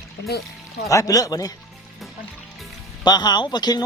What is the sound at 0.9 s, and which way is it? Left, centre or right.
Speech, left.